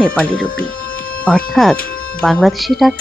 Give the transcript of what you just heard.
Nepali rupee, অর্থাৎ বাংলাদেশি টাকা।